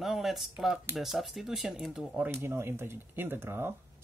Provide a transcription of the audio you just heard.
Now let's plug the substitution into original integral.